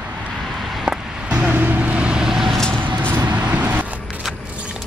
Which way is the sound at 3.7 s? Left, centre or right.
Right.